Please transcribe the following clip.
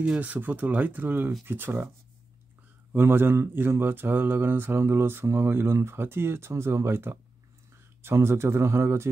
스포트라이트를 비춰라. 얼마 전 이른바 잘 나가는 사람들로 성황을 이룬 파티에 참석한 바 있다. 참석자들은 하나같이